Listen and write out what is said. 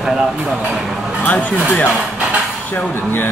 係啦，呢個係我嚟嘅。 iTunes 都有 Sheldon 嘅。